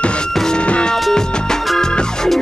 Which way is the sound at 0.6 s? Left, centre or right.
Left.